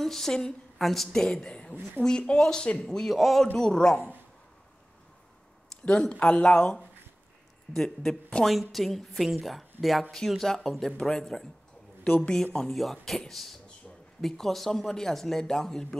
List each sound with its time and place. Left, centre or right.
0.0 s a woman's voice: centre
0.7 s a woman's voice: centre
6.1 s speech: left
7.7 s speech: centre
8.5 s a woman's voice: centre